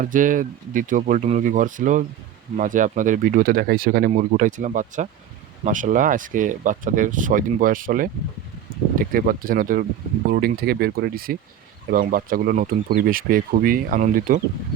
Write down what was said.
যে দ্বিতীয় পোলট্রি মুরগি ঘর ছিল, মাঝে আপনাদের ভিডিওতে দেখাইছি, ওখানে মুরগি উঠাইছিলাম বাচ্চা। মাশাআল্লাহ, আজকে বাচ্চাদের 6 দিন বয়স চলে। দেখতে পাচ্ছেন ওদের ব্রুডিং থেকে বের করে দিছি এবং বাচ্চাগুলো নতুন পরিবেশ পেয়ে খুবই আনন্দিত।